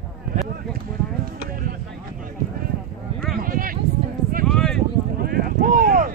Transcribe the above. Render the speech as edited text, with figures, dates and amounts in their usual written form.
4.